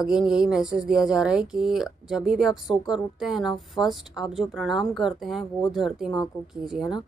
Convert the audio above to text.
Again यही message दिया जा रहा है कि जब भी आप सोकर उठते हैं ना, फर्स्ट आप जो प्रणाम करते हैं वो धरती माँ को कीजिए, है ना।